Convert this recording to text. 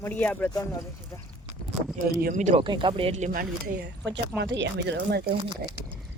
મળીએ આપણે 3 વાગે સીધા. જોઈ લ્યો મિત્રો, કંઈક આપણે એટલી માંડવી થઈ છે, 50માં થઈ જાય મિત્રો. અમારે કંઈ શું થાય?